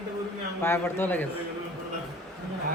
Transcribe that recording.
पाया पडतो लगेच.